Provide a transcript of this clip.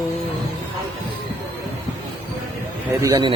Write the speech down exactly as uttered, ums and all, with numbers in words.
हे तिघांनी.